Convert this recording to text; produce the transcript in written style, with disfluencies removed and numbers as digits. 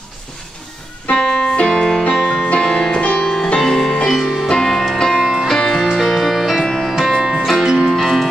(no speech)